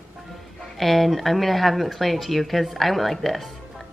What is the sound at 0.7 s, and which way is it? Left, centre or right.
Speech, centre.